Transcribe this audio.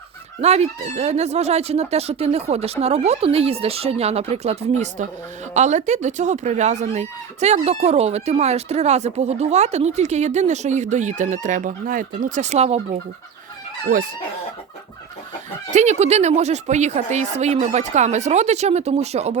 Навіть незважаючи на те, що ти не ходиш на роботу, не їздиш щодня, наприклад, в місто, але ти до цього прив'язаний. Це як до корови. Ти маєш три рази погодувати, ну тільки єдине, що їх доїти не треба. Знаєте, ну це слава Богу. Ось. Ти нікуди не можеш поїхати із своїми батьками, з родичами, тому що